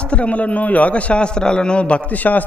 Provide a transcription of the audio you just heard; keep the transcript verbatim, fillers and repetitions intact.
శాస్త్రములను, యోగ శాస్త్రాలను, భక్తి శాస్త్ర.